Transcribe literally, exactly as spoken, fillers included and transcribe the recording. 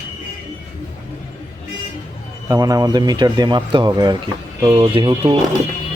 তার মানে আমাদের মিটার দিয়ে মাপতে হবে আর কি। তো যেহেতু।